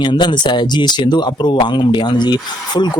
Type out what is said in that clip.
வந்து அந்த ஜிஎஸ்டி வந்து அப்ரூவ் வாங்க முடியும். அந்த ஃபுல்.